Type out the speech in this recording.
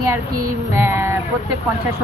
আর কি প্রত্যেক পঞ্চায়েত।